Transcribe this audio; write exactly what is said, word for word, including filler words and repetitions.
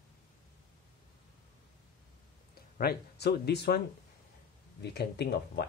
Right? So this one, we can think of what?